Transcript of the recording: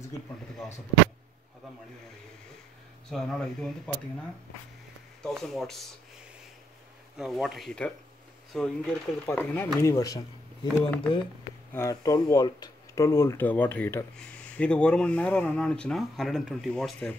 Execute பண்ணுறதுக்கு ஆசைப்படுவோம். அதான் மனிதனோட இயல்பு. ஸோ அதனால் இது வந்து பார்த்திங்கன்னா 1000 watts water heater. So இங்கே இருக்கிறது பார்த்திங்கன்னா மினி வெர்ஷன். இது வந்து 12 volt water heater. இது ஒரு மணி நேரம் ரன் ஆனிச்சுன்னா 120 வாட்ஸ் தேவை.